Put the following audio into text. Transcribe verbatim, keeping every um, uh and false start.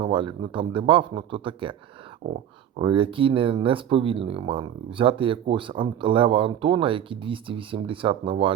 Навалюють, ну там дебаф, ну то таке. О, який не, не з повільною маною. Взяти якогось Ан- Лева Антона, який двісті вісімдесят навалює.